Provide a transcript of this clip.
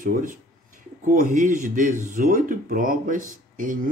Corrige 18 provas em